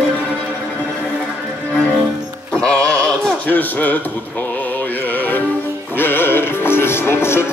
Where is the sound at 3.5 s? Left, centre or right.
Left.